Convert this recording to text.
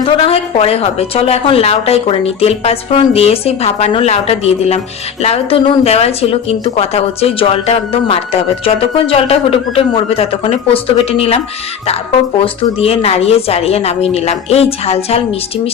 তো না হয় পরে হবে, চলো এখন লাউটাই করে নিই। তেল পাঁচফোড়ন দিয়ে সেই ভাপানো লাউটা দিয়ে দিলাম। লাউয়ে তো নুন দেওয়াই ছিল, কিন্তু কথা হচ্ছে জলটা একদম মারতে হবে। যতক্ষণ জলটা ফুটে ফুটে মরবে ততক্ষণে পোস্ত বেটে নিলাম। তারপর পোস্ত দিয়ে নাড়িয়ে চাড়িয়ে নামিয়ে নিলাম। এই ঝাল ঝাল মিষ্টি মিষ্টি।